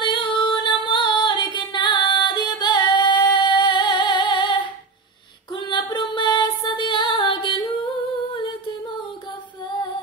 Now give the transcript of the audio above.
De un amor que nadie ve, con la promesa de aquel último café.